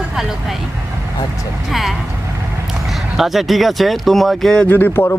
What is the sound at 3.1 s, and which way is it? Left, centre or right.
Speech, centre.